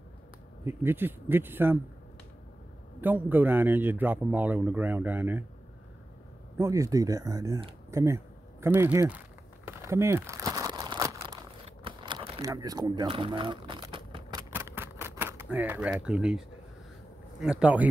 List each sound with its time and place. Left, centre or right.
0.7 s a man's voice: centre
3.0 s a man's voice: centre
6.6 s speech: centre
9.7 s crumpling: centre
11.6 s shuffling cards: right
14.5 s typewriter: centre
17.4 s speech: centre